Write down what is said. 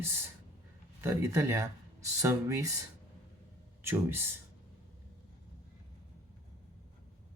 तर इथं लिहा 26 24.